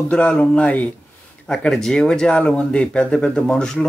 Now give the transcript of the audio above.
సముద్రాలు ఉన్నాయి, అక్కడ జీవజాలం ఉంది, పెద్ద పెద్ద మనుషులు.